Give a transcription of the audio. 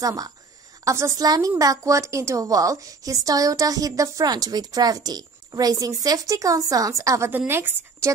Summer. After slamming backward into a wall, his Toyota hit the front with gravity, raising safety concerns about the next.